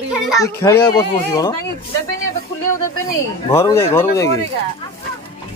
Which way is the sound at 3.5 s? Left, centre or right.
Centre.